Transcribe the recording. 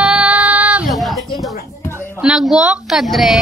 Nag-walk ka, Dre.